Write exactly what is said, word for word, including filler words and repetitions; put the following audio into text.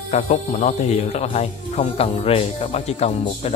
Ca khúc mà nó thể hiện rất là hay, không cần rề, các bác chỉ cần một cái.